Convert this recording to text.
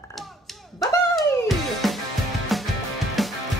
Bye-bye!